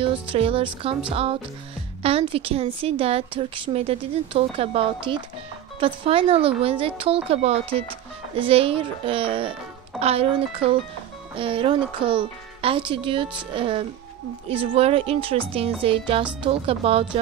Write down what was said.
Trailers comes out, and we can see that Turkish media didn't talk about it, but finally when they talk about it, their ironical attitudes is very interesting. They just talk about.